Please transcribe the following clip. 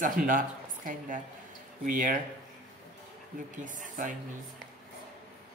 Or not. It's kinda weird looking slimy.